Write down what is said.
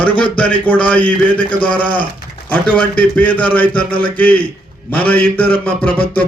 జరుగుద్దని కూడా ఈ వేదిక ద్వారా అటువంటి పేద రైతన్నలకి మన ఇందిరమ్మ ప్రభుత్వం.